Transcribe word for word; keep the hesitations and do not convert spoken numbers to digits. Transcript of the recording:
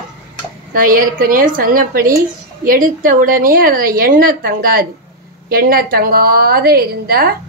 நான் ஏற்கனவே சொன்னபடி எடுத்த உடனே அதில் எண்ணெய் தங்காது. எண்ணெய் தங்காத இருந்தால்.